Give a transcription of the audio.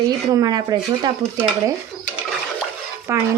એ પ્રમાણે આપણે જોતા પૂરતી આપણે પાણી.